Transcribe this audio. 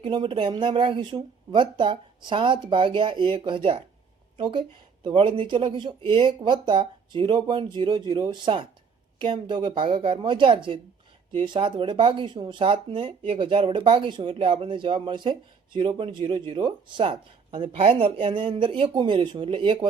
Kilometre એમનામ રાખીશું, વત્તા 7 ભાગ્યા 1000. ઓકે, તો વળી નીચે લખીશું 1 વત્તા 0.007. કેમ? તો કે ભાગાકારમાં 1000 છે, જે 7 વડે ભાગીશું, 7ને 1000 વડે ભાગીશું એટલે આપણને જવાબ મળશે 0.007. અને ફાઇનલ એની અંદર એક ઉમેરીશું એટલે એક.